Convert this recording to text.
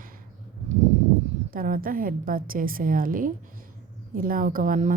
తర్వాత head bath చేసేయాలి. ఇలా ఒక 1 మంత్.